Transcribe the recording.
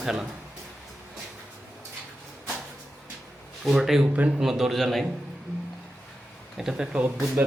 খানা পুরোটাই ওপেন, কোনো দরজা নাই। এটা তো একটা অদ্ভুত ব্যাপার।